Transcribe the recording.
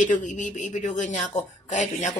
Ibedo gi nyako kaeto nyako.